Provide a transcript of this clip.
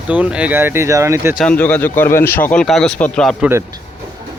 নতুন এই গাড়িটি যারা নিতে চান যোগাযোগ করবেন, সকল কাগজপত্র up to date.